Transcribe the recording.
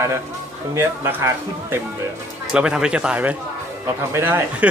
นะตรงเนี้ยราคาขึ้นเต็มเลย เราไปทำให้แกตายไหม เราทำไม่ได้